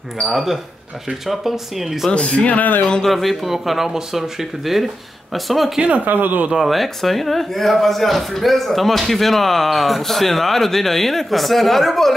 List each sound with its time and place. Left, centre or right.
0.2 s a man's voice: centre
2.0 s speech: left
3.1 s a man's voice: centre
5.8 s speech: right
6.0 s speech: right
6.6 s a man's voice: centre